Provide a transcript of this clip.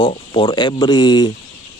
For every